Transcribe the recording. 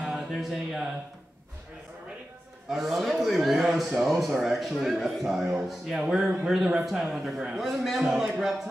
There's a. Ironically, we ourselves are actually reptiles. Yeah, we're the reptile underground. We're the mammal-like reptiles.